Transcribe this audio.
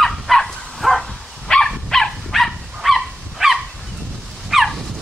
(no speech)